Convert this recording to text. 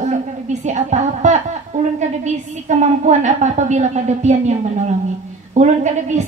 Ulun kada bisi apa-apa, ulun kada bisi kemampuan apa-apa bila kada pian yang menolongi. Ulun kada bisi.